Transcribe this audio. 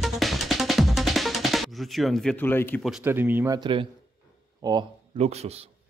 Wrzuciłem dwie tulejki po 4 mm. O, luksus.